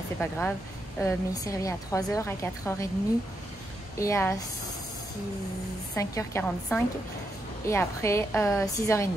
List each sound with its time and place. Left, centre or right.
0.2 s a woman's voice: centre
4.0 s a woman's voice: centre
5.9 s a woman's voice: centre